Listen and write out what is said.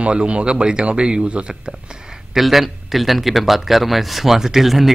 मालूम होगा, बड़ी जगहों पे यूज़ हो सकता है। टिल then की मैं बात कर रहा हूँ, मैं वहाँ से टिल then.